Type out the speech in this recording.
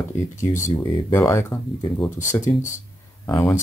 It gives you a bell icon. You can go to settings, and once